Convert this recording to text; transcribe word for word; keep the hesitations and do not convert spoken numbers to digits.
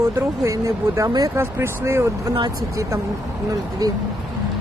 Другої не буде. А ми якраз прийшли о дванадцятій там нуль дві.